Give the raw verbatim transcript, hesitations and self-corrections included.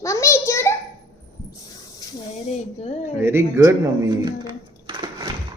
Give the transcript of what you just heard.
Mummy చూడు. Very good. Very good mummy.